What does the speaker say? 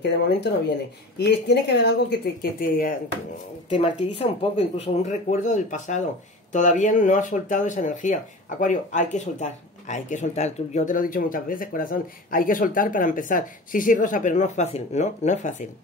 Que de momento no viene. Y tiene que ver algo que te martiriza un poco, incluso un recuerdo del pasado. Todavía no has soltado esa energía. Acuario, hay que soltar, hay que soltar. Yo te lo he dicho muchas veces, corazón, hay que soltar para empezar. Sí, sí, Rosa, pero no es fácil. No, no es fácil.